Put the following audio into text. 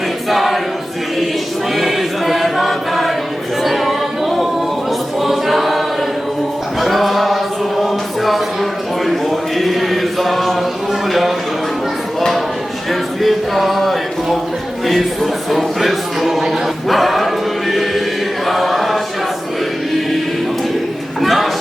Царю, зійшли з неба дари цьому господарю. Разом ся згуртуймо і заколядуймо, славу, честь віддаймо Ісусу Христу. Даруй літа щасливі.